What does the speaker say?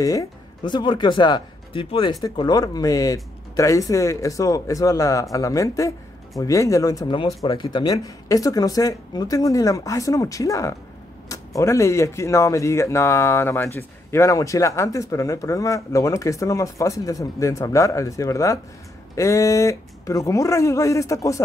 ¿eh? No sé por qué, o sea, tipo de este color me trae eso a la mente. Muy bien, ya lo ensamblamos por aquí también. Esto que no sé, no tengo ni la... Ah, es una mochila. Órale, y aquí... No me diga... No, no manches. Iba la mochila antes, pero no hay problema. Lo bueno que esto es lo más fácil de ensamblar, al decir verdad. Pero ¿cómo rayos va a ir esta cosa?